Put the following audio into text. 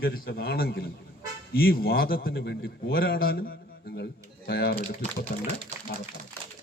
സ്വീകരിച്ചതാണെങ്കിൽ ഈ വാദത്തിന് വേണ്ടി പോരാടാനും നിങ്ങൾ തയ്യാറെടുപ്പ് ഇപ്പൊ തന്നെ നടത്തണം.